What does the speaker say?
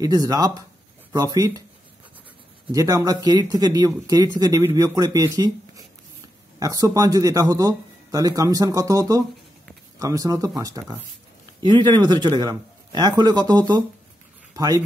It is rough profit, যেটা আমরা credit থেকে ডেবিট বিয়োগ করে পেয়েছি। 105 যদি এটা হতো, তাহলে কমিশন কত হতো? কমিশন হতো 5 টাকা। ইউনিটারি মেথডে চলে গেলাম। এক হলে কত হতো? 5।